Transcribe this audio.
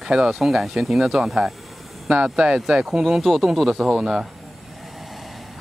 开到松杆悬停的状态。那在空中做动作的时候呢，